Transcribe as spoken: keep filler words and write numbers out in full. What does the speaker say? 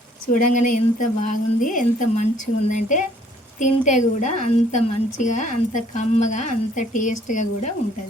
చూడంగానే ఎంత బాగుంది, ఎంత మంచిగా ఉందంటే తింటే కూడా అంత మంచిగా, అంత కమ్మగా, అంత టేస్ట్గా కూడా ఉంటుంది.